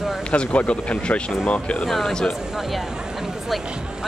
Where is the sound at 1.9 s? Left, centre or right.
Centre.